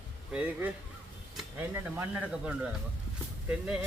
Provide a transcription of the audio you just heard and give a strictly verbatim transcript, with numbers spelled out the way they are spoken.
இப்போ எதுக்கு என்னென்ன மண் எடுக்க போகிறோம் தென்னை.